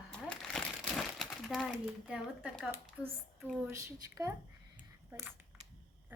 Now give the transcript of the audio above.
Так. Далі йде от така пустушечка. Ось.